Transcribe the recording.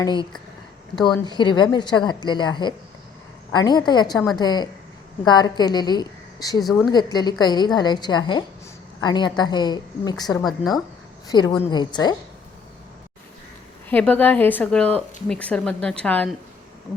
आणि दोन हिरव्या मिरच्या घातलेल्या आहेत. आणि आता याच्यामध्ये गार केलेली शिजवून घेतलेली कैरी घालायची आहे आणि आता हे मिक्सरमधनं फिरवून घ्यायचं आहे. हे बघा, हे सगळं मिक्सरमधनं छान.